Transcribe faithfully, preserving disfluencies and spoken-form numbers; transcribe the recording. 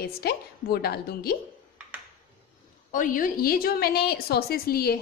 Paste है वो डाल दूंगी। और ये ये जो मैंने सॉसेस लिए।